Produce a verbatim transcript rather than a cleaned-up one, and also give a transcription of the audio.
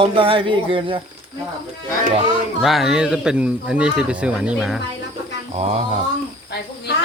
ผมต้องให้พี่คืนใช่ไหม ว่าอันนี้จะเป็นอันนี้ที่ไปซื้อมานี่มา ใบรับประกัน อ๋อครับ ไปพรุ่งนี้